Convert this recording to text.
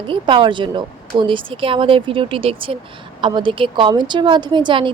আগে পাওয়ার জন্য। কোন দেশ থেকে আমাদের ভিডিওটি দেখছেন আমাদেরকে কমেন্টের মাধ্যমে জানিয়ে।